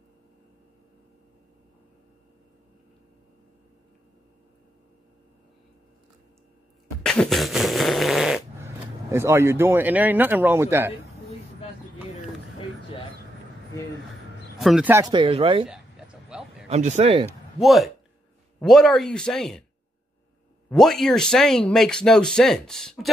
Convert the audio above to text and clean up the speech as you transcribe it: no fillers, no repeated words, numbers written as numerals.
It's all you're doing, and there ain't nothing wrong with that. Police investigator's paycheck is from the taxpayers, right? That's a welfare. I'm just saying. What? What are you saying? What you're saying makes no sense.